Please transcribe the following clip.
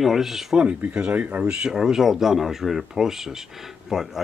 You know, this is funny because I was all done. I was ready to post this, but